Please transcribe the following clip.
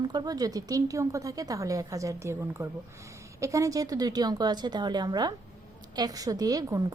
করব, যদি তিনটি অঙ্ক থাকে তাহলে 1000 দিয়ে গুণ করব। এখানে যেহেতু দুইটি অঙ্ক আছে তাহলে আমরা 100 দিয়ে গুণ।